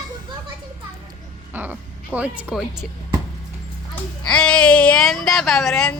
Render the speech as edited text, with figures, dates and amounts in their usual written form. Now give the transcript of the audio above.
ഓ, coach coach. ഏയ്, എന്താ power?